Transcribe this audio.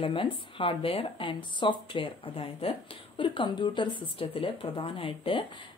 Elements, hardware and software. അതായത് ഒരു computer സിസ്റ്റത്തിൽ പ്രധാനമായിട്ട്